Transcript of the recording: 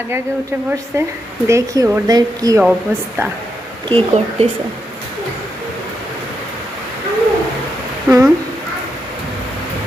আগে আগে উঠে পড়ছে, দেখি ওদের কি অবস্থা, কি করতেছে। হুম।